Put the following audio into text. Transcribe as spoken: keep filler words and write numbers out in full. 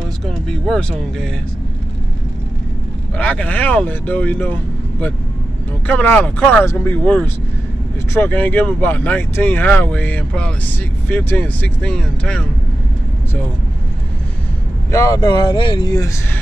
It's gonna be worse on gas. But I can handle it though, you know. But you know, coming out of a car is gonna be worse. This truck ain't giving about nineteen highway and probably six, fifteen or sixteen in town. So y'all know how that is.